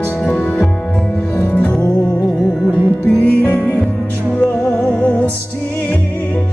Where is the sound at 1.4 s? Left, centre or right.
Left.